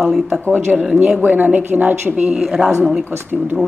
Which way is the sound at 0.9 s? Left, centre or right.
Centre.